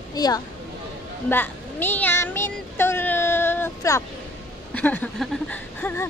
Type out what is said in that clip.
Iya. Mbak Mia Mintul Vlog.